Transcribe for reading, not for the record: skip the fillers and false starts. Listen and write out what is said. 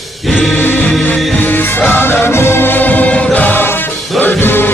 Iskandar Muda.